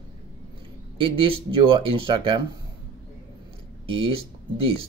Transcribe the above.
Is this your Instagram? Is this